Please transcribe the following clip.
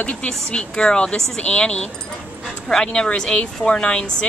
Look at this sweet girl. This is Annie. Her ID number is A496.